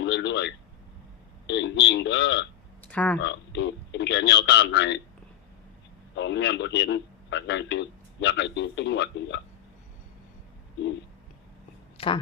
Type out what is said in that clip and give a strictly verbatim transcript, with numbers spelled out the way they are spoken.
รวยๆเฮงๆเด้อ ค่ะ อ่าถูกเป็นแค่แนวทางให้ของเนี่ยบ่เห็นแต่ให้ถืออยากให้ถือทุกงวดพุ่นล่ะอืม ค่ะ